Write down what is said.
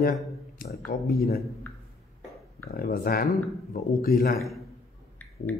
Nhá. Đấy, copy này. Đấy, và dán và ok lại.